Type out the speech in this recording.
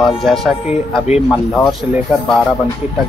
और जैसा कि अभी मल्हौर से लेकर बाराबंकी तक